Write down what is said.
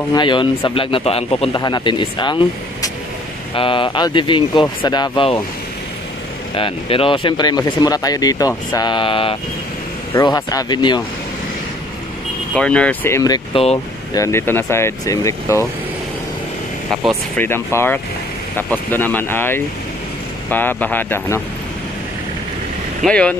Ngayon, sa vlog na to, ang pupuntahan natin is ang Aldevinco sa Davao. Yan. Pero syempre, magsisimula tayo dito sa Roxas Avenue. Corner CM Recto. Yan, dito na side CM Recto. Tapos Freedom Park. Tapos doon naman ay Pabahada, no? Ngayon,